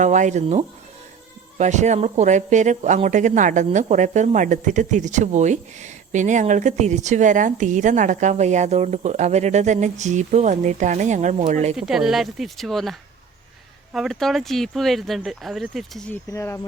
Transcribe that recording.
കുറവായിരുന്നു. പക്ഷേ നമ്മൾ കുറേ പേര് അങ്ങോട്ടേക്ക് നടന്ന് കുറേ പേർ മടുത്തിട്ട് തിരിച്ചു പോയി. പിന്നെ ഞങ്ങൾക്ക് തിരിച്ചു വരാൻ തീരെ നടക്കാൻ വയ്യാത്തതുകൊണ്ട് അവരുടെ തന്നെ ജീപ്പ് വന്നിട്ടാണ് ഞങ്ങൾ മുകളിലേക്ക് പോയത്. എല്ലാവരും തിരിച്ചു പോന്ന അവിടത്തോളം ജീപ്പ് വരുന്നുണ്ട്. അവർ തിരിച്ച് ജീപ്പിന് കയറാൻ.